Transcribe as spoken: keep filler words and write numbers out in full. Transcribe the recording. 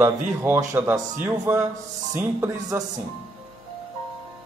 Davi Rocha da Silva, Simples Assim.